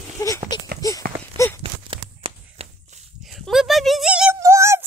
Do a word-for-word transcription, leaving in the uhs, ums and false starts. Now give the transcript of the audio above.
Мы победили монстра!